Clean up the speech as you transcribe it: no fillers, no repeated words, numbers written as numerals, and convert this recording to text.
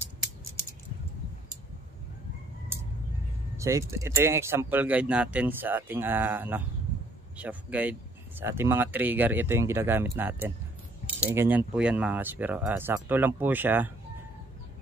So ito yung example guide natin sa ating shaft guide. Sa ating mga trigger, ito yung ginagamit natin. So ganyan po yan mga kaspiro. Sakto lang po siya.